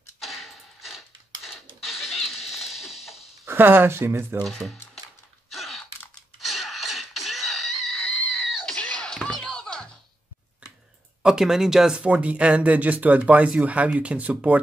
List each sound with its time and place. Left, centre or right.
0.2 s a sound: centre
3.4 s speech: right
4.5 s speech: centre
5.5 s a sound: centre
6.4 s music: centre
10.6 s clicking: centre
11.2 s speech: centre